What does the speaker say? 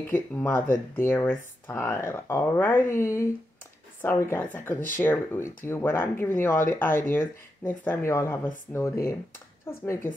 Make it Mother Dearest style. Alrighty. Sorry guys, I couldn't share it with you, but I'm giving you all the ideas. Next time you all have a snow day, just make